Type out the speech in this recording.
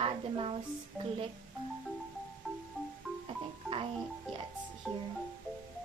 Add the mouse click. I think yeah, it's here.